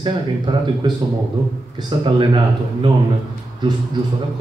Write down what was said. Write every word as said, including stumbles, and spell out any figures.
Sistema che ha imparato in questo modo, che è stato allenato, non giusto, giusto.